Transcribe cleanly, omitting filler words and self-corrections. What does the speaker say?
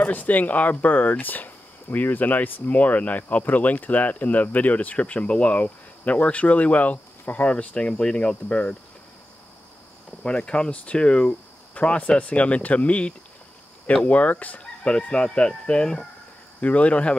Harvesting our birds, we use a nice Mora knife. I'll put a link to that in the video description below. And it works really well for harvesting and bleeding out the bird. When it comes to processing them into meat, it works, but it's not that thin. We really don't have